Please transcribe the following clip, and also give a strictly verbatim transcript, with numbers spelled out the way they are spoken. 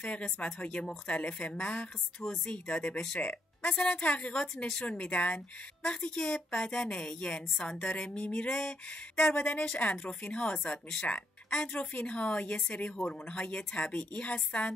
قسمت‌های مختلف مغز توضیح داده بشه. مثلا تحقیقات نشون می‌دن وقتی که بدن یه انسان داره می‌میره، در بدنش اندورفین ها آزاد می‌شن. اندورفین ها یه سری هورمون های طبیعی هستن.